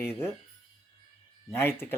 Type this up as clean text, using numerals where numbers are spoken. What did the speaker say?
இது ஞாயிற்றுக்கிழமை.